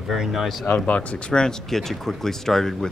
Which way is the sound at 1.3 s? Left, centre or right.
Left.